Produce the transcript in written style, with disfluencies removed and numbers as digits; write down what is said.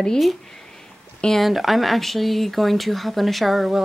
And I'm actually going to hop in a shower while